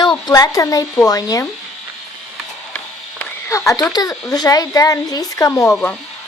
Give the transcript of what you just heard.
Оплетений поні. А тут вже йде англійська мова.